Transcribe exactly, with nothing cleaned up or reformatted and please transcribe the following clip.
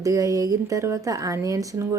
కొద్దిగా వేగిన తర్వాత ఆనియన్స్ని.